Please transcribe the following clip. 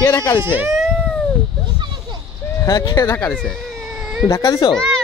কে ধাক্কা দিছে? হ্যাঁ, কে ধাক্কা দিছে? তুমি ধাক্কা দিছো?